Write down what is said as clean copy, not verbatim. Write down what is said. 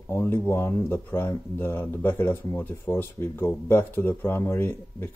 Only one, the back electromotive force will go back to the primary.